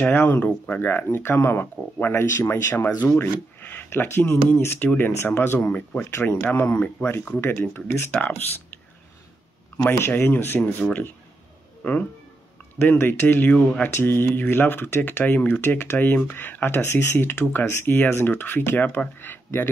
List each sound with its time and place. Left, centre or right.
0.0 s speech: left
5.7 s speech: centre
6.0 s speech: left
9.9 s speech: left
13.5 s speech: centre
13.8 s speech: left